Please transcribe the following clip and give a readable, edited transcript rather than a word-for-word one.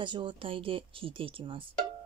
状態で引いていきます。